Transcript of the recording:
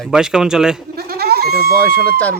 বয়স কেমন চলে? এটার বয়স হলো 4।